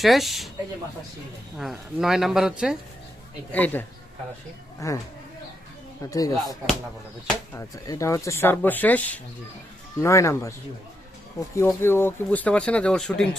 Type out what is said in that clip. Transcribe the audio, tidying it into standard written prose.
শেষ। এই যে মাথা সিং। হ্যাঁ, 9 নাম্বার হচ্ছে এইটা। হ্যাঁ, ঠিক আছে। আচ্ছা, এটা হচ্ছে সর্বশেষ 9 নাম্বার। ও কি বুঝতে পারছে না যে ওর শুটিং?